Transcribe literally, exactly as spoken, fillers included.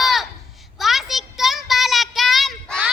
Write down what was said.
வாசிக்கும் பழக்கம்.